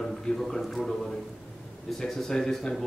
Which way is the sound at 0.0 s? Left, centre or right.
Centre.